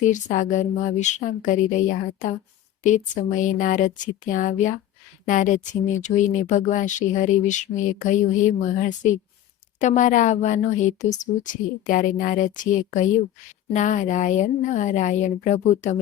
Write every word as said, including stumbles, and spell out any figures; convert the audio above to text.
ક્ષીરસાગરમાં વિશ્રામ કરી રહ્યા હતા. તે જ સમયે નારદજી ત્યાં આવ્યા. નારદજીને જોઈને ભગવાન શ્રી હરિવિષ્ણુએ કહ્યું, હે મહર્ષિ, તમારા આવવાનો હેતુ શું છે? ત્યારે નારદજીએ કહ્યું, નારાયણ નારાયણ, પ્રભુ, તમે.